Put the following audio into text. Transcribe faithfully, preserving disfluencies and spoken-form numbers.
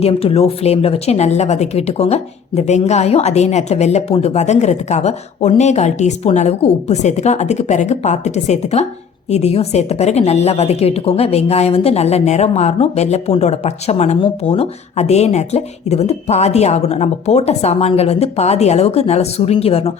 Medium to low ஃப்ளேமில் வச்சு நல்லா வதக்கி விட்டுக்கோங்க. இந்த வெங்காயம் அதே நேரத்தில் வெள்ளை பூண்டு வதங்குறதுக்காக ஒன்றே கால் டீஸ்பூன் அளவுக்கு உப்பு சேர்த்துக்கலாம். அதுக்கு பிறகு பார்த்துட்டு சேர்த்துக்கலாம். இதையும் சேர்த்த பிறகு நல்லா வதக்கி விட்டுக்கோங்க. வெங்காயம் வந்து நல்லா நிறம் மாறணும், வெள்ளை பூண்டோட பச்சை மணமும் போகணும். அதே நேரத்தில் இது வந்து பாதி ஆகணும். நம்ம போட்ட சாமான்கள் வந்து பாதி அளவுக்கு நல்லா சுருங்கி வரணும்.